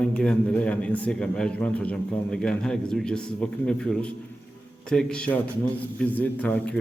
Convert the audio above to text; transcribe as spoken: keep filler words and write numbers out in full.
Gelenlere, yani Instagram Ercüment Hocam kanalına gelen herkese ücretsiz bakım yapıyoruz. Tek şartımız bizi takip.